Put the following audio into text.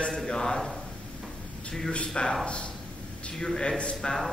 To God, to your spouse, to your ex-spouse.